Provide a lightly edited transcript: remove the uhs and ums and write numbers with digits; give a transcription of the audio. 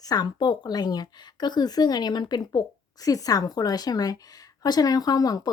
3ปกอะไรเงี้ยก็คือซึ่งอันเนี้ยมันเป็นปกศิษย์3คนแล้วใช่ไหมเพราะฉะนั้นความหวังปก